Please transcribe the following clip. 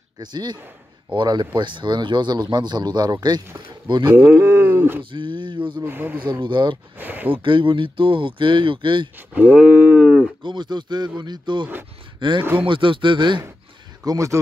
¿Que sí? Órale pues, bueno, yo se los mando saludar, ¿ok? Bonito, sí, yo se los mando saludar. Ok, bonito, ok, ok. ¿Cómo está usted, bonito? ¿Cómo está usted, eh? ¿Cómo está